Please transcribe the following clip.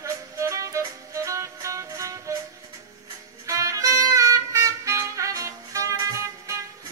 (no speech)